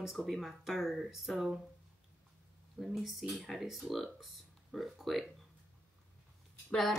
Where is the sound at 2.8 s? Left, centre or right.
Centre.